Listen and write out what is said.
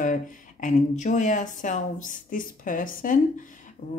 And enjoy ourselves. This person